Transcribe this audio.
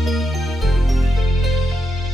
(no speech)